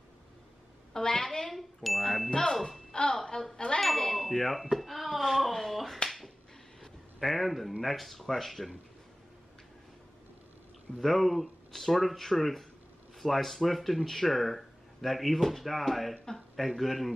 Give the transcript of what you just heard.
Aladdin? Aladdin. Oh, Aladdin. Yep. Oh. And the next question. Though Sword of Truth fly swift and sure, that evil die and good.